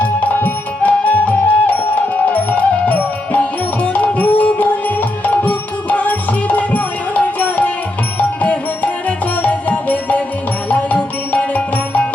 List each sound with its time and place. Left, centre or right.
0.0 s music: left